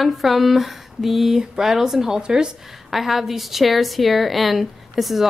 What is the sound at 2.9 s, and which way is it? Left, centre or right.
Speech, centre.